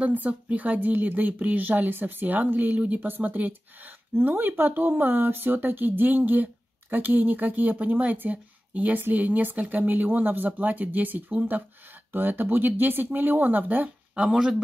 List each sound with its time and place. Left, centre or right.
0.0 s speech: right
14.1 s speech: centre